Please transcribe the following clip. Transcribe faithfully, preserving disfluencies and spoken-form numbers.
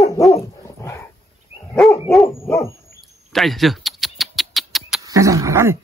站起去，站站来。